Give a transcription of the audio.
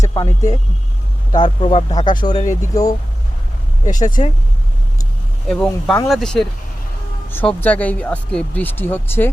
পানিতে, তার প্রভাব ঢাকা শহরের এদিকেও এসেছে এবং বাংলাদেশের সব জায়গায় আজকে বৃষ্টি হচ্ছে।